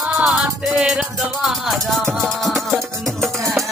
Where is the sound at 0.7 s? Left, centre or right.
Centre.